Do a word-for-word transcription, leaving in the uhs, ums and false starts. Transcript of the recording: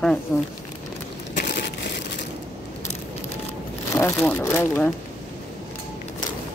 Pretzels. I just want the regular.